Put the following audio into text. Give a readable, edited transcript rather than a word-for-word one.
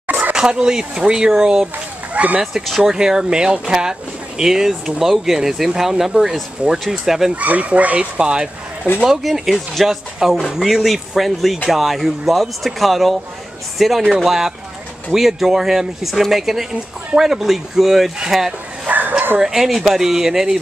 Cuddly 3-year-old domestic shorthair male cat is Logan. His impound number is 427-3485. And Logan is just a really friendly guy who loves to cuddle, sit on your lap. We adore him. He's going to make an incredibly good pet for anybody in any